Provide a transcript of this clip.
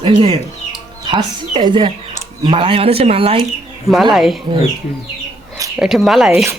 এই যে খাচ্ছি, এই যে মালাই বানাইছে, মালাই। মালাই, এটা মালাই।